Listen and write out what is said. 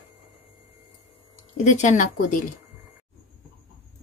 ಇದು ಚೆನ್ನಾಗಿ ಕುದೀಲಿ.